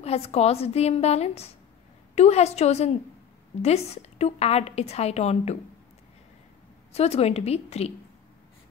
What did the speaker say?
Has caused the imbalance. 2 has chosen this to add its height on to. So it's going to be 3.